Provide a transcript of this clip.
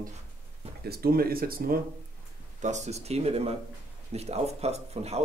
Das Dumme ist jetzt nur, dass Systeme, wenn man nicht aufpasst, von Haus